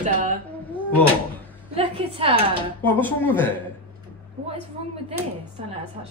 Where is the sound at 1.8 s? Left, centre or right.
Centre.